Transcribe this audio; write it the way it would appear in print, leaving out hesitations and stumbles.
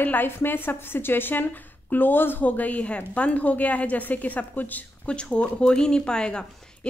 Life में सब situation close हो गई है, बंद हो गया है, जैसे कि सब कुछ हो ही नहीं पाएगा।